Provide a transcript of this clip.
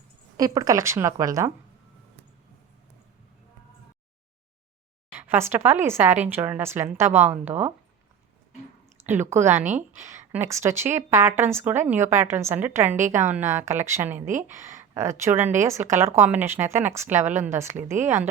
ఇప్పుడు కలెక్షన్లోకి వెళ్దాం. First of all ఈ శారీని చూడండి, అసలు ఎంత బాగుందో లుక్ కానీ. నెక్స్ట్ వచ్చి ప్యాటర్న్స్ కూడా న్యూ ప్యాటర్న్స్ అండి, ట్రెండీగా ఉన్న కలెక్షన్ ఇది. చూడండి, అసలు కలర్ కాంబినేషన్ అయితే నెక్స్ట్ లెవెల్ ఉంది అసలు ఇది. అందులో.